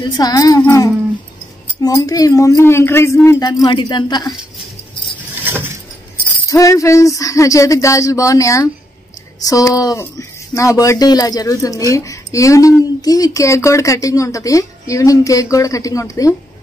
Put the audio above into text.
తెలుసా? Mummy encouragement అనమాట ఇదంతా. చూడండి ఫ్రెండ్స్, నా చేతికి గాజులు బాగున్నాయా? సో నా బర్త్డే ఇలా జరుగుతుంది. ఈవినింగ్ కి కేక్ కూడా కటింగ్ ఉంటది. ఈవినింగ్ కేక్ కూడా కటింగ్ ఉంటది.